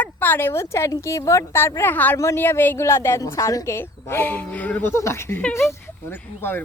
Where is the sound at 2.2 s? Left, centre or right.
Left.